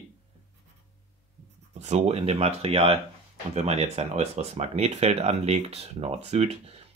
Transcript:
So in dem Material. Und wenn man jetzt ein äußeres Magnetfeld anlegt, Nord-Süd,